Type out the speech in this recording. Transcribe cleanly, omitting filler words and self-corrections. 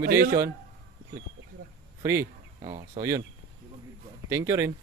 Accommodation free. Oh, so yun. Thank you rin.